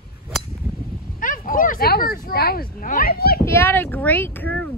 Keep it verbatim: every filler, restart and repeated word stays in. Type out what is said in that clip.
And of course he Oh, that was, curves right. That was nice. He had a great curve.